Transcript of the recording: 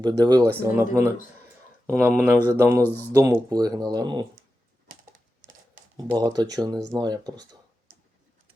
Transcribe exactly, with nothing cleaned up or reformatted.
Би дивилася, Не вона б мене, дивлюсь. Вона мене вже давно з дому вигнала. Ну, багато чого не знає просто.